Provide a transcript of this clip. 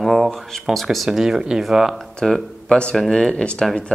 Mort. Je pense que ce livre, il va te passionner et je t'invite.